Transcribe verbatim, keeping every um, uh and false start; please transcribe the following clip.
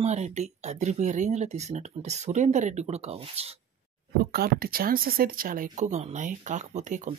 రెడ్డి అదిరిపోయే రేంజ్లో తీసినటువంటి సురేందర్ రెడ్డి కూడా కావచ్చు. సో కాబట్టి ఛాన్సెస్ అయితే చాలా ఎక్కువగా ఉన్నాయి. కాకపోతే కొంత.